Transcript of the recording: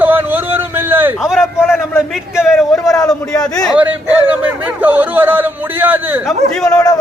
ஒருவரும் இல்லை. அவரை போல நம்மளை மீட்க வேற ஒருவரால முடியாது. அவரை போல் நம்மை மீட்க ஒருவராலும் முடியாது. நம் ஜீவனோட.